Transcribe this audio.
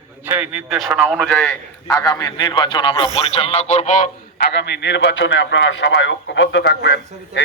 সেই নির্দেশনা অনুযায়ী আগামী নির্বাচন আমরা পরিচালনা করব। আগামী নির্বাচনে আপনারা সবাই ঐক্যবদ্ধ থাকবেন।